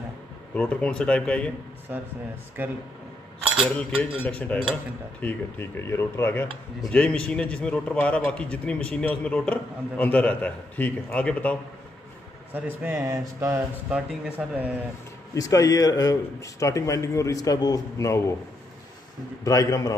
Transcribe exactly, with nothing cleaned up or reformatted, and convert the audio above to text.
Rotor कौन से type का है ये? Sir squirrel squirrel cage induction type है। ठीक है ठीक है, ये रोटर आ गया। और यही मशीन है जिसमें रोटर बाहर है, बाकी जितनी मशीन है उसमें रोटर अंदर, अंदर रहता है। ठीक है, आगे बताओ। सर इसमें स्टा, स्टार्टिंग में सर इसका ये स्टार्टिंग वाइंडिंग और इसका वो बनाओ, वो डायग्राम बनाओ।